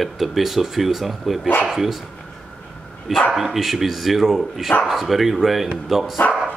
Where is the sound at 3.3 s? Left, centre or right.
Centre.